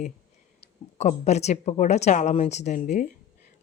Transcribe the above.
కొబ్బరి చిప్ప కూడా చాలా మంచిదండి.